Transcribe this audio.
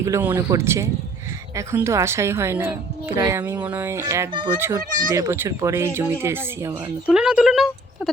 এগুলো মনে পড়ছে। এখন তো আসাই হয় না, প্রায় আমি মনে হয় 1 বছর 1.5 বছর পরে এই জমিতে এসেছি আবার। তুলে নাও, তুলে নাও।